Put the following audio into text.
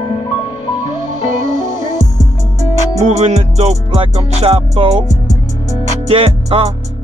Moving the dope like I'm Chapo. Yeah.